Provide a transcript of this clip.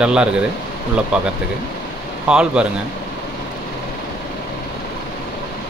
நல்லா இருக்குது உள்ளே பார்க்குறதுக்கு. ஹால் பாருங்கள்.